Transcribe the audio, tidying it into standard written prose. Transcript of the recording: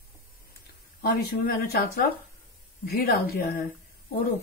अब इसमें मैंने चारों तरफ घी डाल दिया है और।